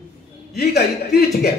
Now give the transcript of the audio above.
ಈಗ ಇತ್ತೀಚೆಗೆ.